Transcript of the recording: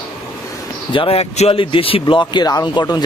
যারা অ্যাকচুয়ালি দেশি ব্লকের আড়ং কটন।